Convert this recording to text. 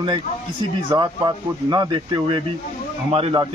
उन्होंने किसी भी ज़ात पात को ना देखते हुए भी हमारे इलाके।